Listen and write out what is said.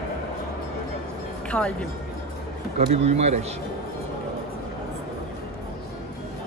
Kalbim. Gabi Guimarães.